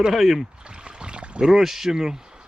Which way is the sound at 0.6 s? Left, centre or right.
Right.